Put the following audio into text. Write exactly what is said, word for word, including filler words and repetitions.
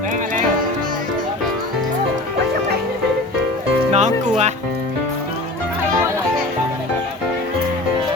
น้องกลัว